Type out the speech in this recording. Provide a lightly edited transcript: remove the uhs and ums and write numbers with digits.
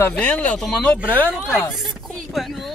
Tá vendo, Léo? Tô manobrando, cara. Ai, desculpa.